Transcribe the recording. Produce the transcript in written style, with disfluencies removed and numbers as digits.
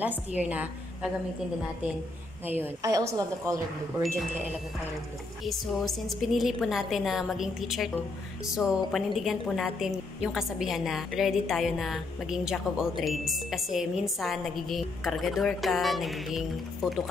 Last year na gagamitin din natin ngayon. I also love the color blue. Originally, I love the color blue. Okay, so since pinili po natin na maging teacher, so panindigan po natin yung kasabihan na ready tayo na maging jack of all trades. Kasi minsan, nagiging kargador ka, nagiging photo.